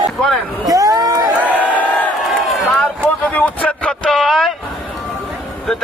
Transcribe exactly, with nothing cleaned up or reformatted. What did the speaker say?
করেন। তারপর যদি উচ্ছেদ করতে হয়।